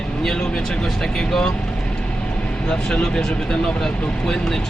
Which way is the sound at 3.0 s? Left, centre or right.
Centre.